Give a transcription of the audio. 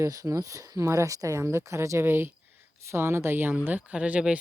Biliyorsunuz Maraş da yandı. Karacabey soğanı da yandı. Karacabey.